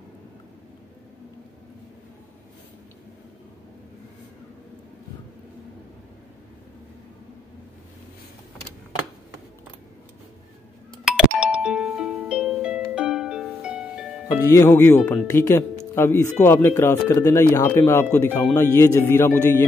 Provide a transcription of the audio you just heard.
अब ये होगी ओपन, ठीक है। अब इसको आपने क्रॉस कर देना। यहाँ पे मैं आपको दिखाऊँ ना, ये जजीरा मुझे ये।